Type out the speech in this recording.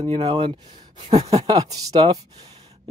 and stuff.